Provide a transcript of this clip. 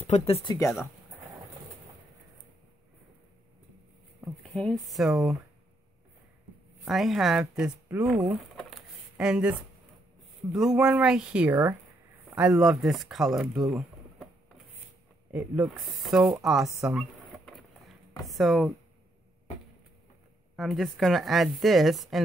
Put this together. Okay, so I have this blue and this blue one right here. I love this color blue. It looks so awesome. So I'm just going to add this and